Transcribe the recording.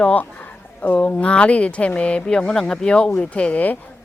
တော့ဟိုငါးလေးတွေထည့်မယ်ပြီးတော့ငါတို့ငပြောဥတွေထည့်တယ်။